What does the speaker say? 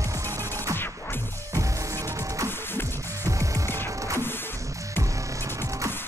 (no speech)